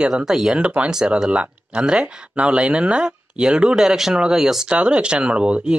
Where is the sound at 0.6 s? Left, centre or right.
Right.